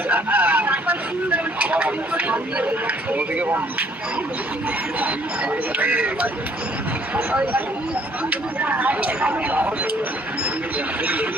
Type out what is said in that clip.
ওদিকে বন্ধ।